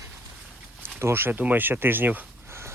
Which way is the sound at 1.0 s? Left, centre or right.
Right.